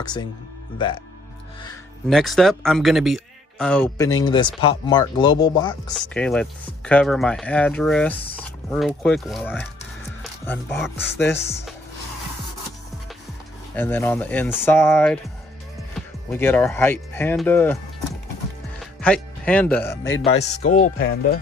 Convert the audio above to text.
Unboxing that. Next up, I'm going to be opening this PopMart Global box. Okay, let's cover my address real quick while I unbox this. And then on the inside, we get our Hype Panda. Hype Panda, made by Skull Panda.